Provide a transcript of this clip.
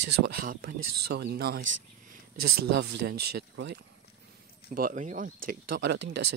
This is what happened. This is so nice. This is lovely and shit, right? But when you're on TikTok, I don't think that's a